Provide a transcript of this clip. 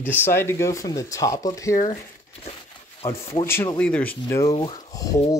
Decide to go from the top up here. Unfortunately, there's no hole.